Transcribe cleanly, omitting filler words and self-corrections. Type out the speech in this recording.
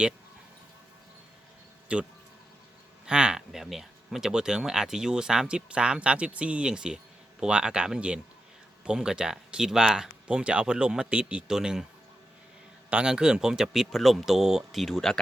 37.5 แบบเนี้ยมันจะบ่ถึงมันอาจจะอยู่33 34จังซี่เพราะว่าอากาศมันเย็น ผมก็จะคิดว่าผมจะเอาพัดลมมาติดอีกตัวหนึ่ง ตอนกลางคืนผมจะปิดพัดลมตัวที่ดูดอากาศ